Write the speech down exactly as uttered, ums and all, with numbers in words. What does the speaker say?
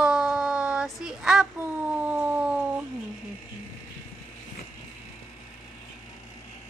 Si Apo.